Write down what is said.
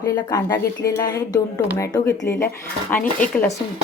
आपल्याला कांदा घेतलेला आहे, 2 टोमॅटो घेतलेला आहे आणि एक लसूण.